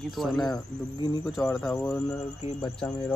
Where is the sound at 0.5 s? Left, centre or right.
Centre.